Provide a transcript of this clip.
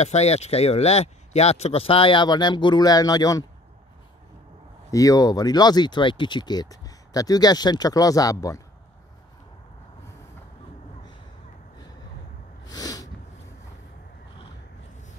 Fejecske jön le, játszok a szájával, nem gurul el nagyon. Jó van, így lazítva egy kicsikét. Tehát ügyessen, csak lazábban.